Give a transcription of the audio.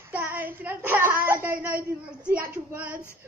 I don't know the actual words.